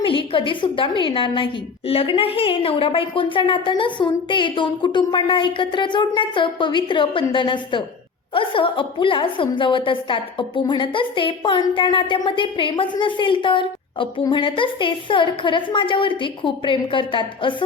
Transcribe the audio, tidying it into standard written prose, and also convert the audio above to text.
Family कधी सुद्धा मिळणार नाही. लग्न हे नवरा बायकोंचं नातं नसून ते दोन कुटुंबांना एकत्र जोडण्याचं पवित्र बंधन असतं, असं अप्पूला समजावत असतात. अप्पू म्हणत असते, पण त्या नात्यामध्ये प्रेमच नसेल तर? अप्पू म्हणत असते, सर खरंच माझ्यावरती खूप प्रेम करतात असं.